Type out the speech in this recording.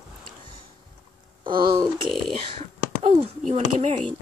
Okay. Oh, you want to get married?